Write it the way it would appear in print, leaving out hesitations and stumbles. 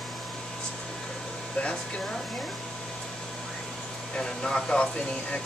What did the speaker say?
Basket out here. And knock off any